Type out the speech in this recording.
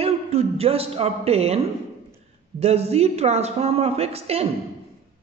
Have to just obtain the Z transform of xn.